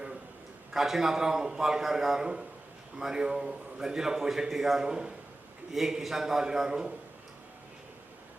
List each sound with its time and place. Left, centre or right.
0.7 s a man's voice: centre
5.7 s a man's voice: centre